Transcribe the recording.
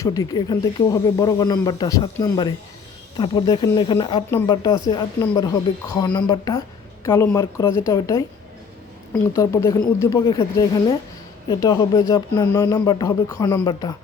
সঠিক। এখান থেকেও হবে বড় গ নাম্বারটা 7 নাম্বারে। তারপর দেখেন এখানে 8 নাম্বারটা আছে, 8 নাম্বার হবে খ নাম্বারটা, কালো মার্ক করা যেটা ওইটাই। তারপর দেখেন উদ্দীপকের ক্ষেত্রে এখানে এটা হবে যে আপনার 9 নাম্বারটা হবে খ নাম্বারটা।